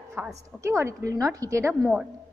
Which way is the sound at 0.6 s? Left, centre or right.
Right.